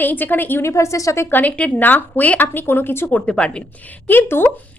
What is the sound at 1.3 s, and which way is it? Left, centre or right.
A woman's voice, left.